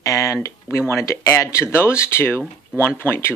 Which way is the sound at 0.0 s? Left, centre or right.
Left.